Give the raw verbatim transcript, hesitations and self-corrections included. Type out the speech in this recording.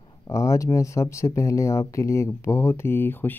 आज मैं सबसे पहले आपके लिए एक बहुत ही खुशी।